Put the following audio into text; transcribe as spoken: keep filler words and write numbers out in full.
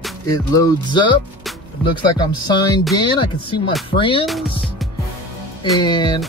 It loads up. It looks like I'm signed in. I can see my friends. And